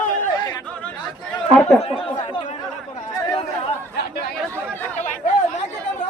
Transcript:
அடுத்து.